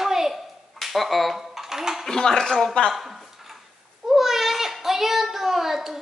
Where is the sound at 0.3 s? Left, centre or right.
Centre.